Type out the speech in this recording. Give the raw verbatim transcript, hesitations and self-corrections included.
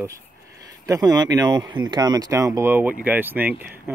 Definitely let me know in the comments down below what you guys think.